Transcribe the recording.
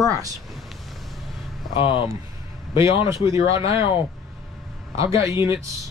Price. Be honest with you right now, I've got units.